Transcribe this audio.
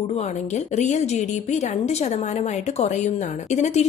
കൂടുവാണെങ്കിൽ real GDP 2% കുറയുന്നതാണ്. ഇതിനെ